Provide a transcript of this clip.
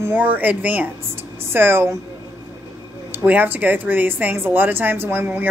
More advanced. So we have to go through these things. A lot of times when we